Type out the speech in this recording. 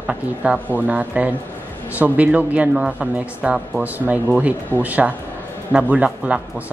Pakita po natin. So bilog yan mga kameks, tapos may guhit po siya na bulaklak po sa